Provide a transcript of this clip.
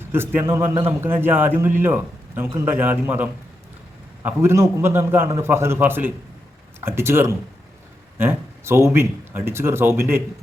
Christian എന്ന് പറഞ്ഞാൽ നമുക്കങ്ങനെ ജാതിയൊന്നുമില്ലല്ലോ, നമുക്കുണ്ടോ ജാതി മതം? അപ്പോൾ ഇവർ നോക്കുമ്പോൾ എന്താണ് കാണുന്നത്? ഫഹദ് ഫാസിൽ അടിച്ചു കയറുന്നു, സൗബിൻ അടിച്ചു കയറും. സൗബിന്റെ